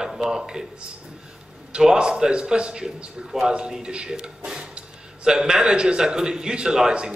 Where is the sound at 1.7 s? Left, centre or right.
Centre.